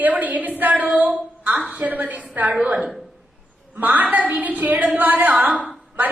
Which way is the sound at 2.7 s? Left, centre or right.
Right.